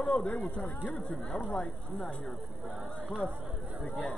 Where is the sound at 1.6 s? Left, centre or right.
Left.